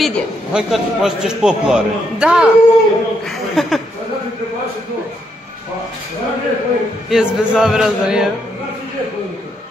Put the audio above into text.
Vidjet. Haj kad ti ćeš poplare. Da! Jes bezobrazan je.